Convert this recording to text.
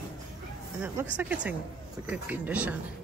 And it looks like it's in good condition.